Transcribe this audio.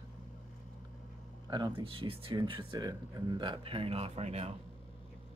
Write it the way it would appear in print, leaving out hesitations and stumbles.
I don't think she's too interested in that pairing off right now.